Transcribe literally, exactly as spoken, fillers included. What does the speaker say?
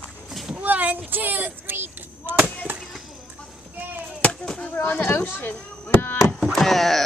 One, two, three. As if we were on the ocean. Not. Uh.